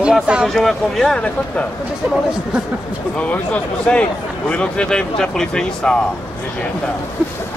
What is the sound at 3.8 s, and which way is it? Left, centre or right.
A man's voice, centre.